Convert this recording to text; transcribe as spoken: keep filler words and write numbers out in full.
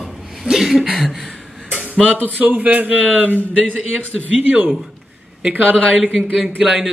Maar tot zover uh, deze eerste video. Ik ga er eigenlijk een, een kleine